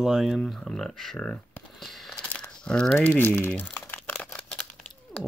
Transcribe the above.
Lion, I'm not sure. Alrighty.